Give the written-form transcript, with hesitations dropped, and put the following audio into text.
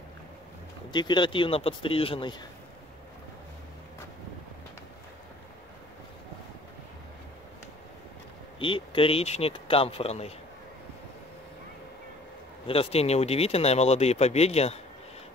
Декоративно подстриженный. И коричник камфорный. Растение удивительное, молодые побеги.